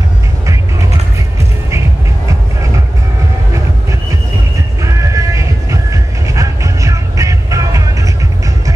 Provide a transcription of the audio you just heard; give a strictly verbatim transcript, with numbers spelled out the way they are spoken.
(no speech)